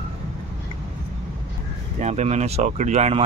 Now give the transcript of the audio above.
यहाँ पे मैंने सॉकेट जॉइंट।